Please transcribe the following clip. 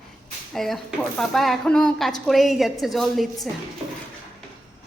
ওর পাপা এখনও কাজ করেই যাচ্ছে, জল দিচ্ছে।